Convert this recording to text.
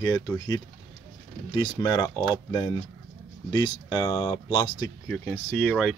Here to heat this metal up. Then this plastic you can see right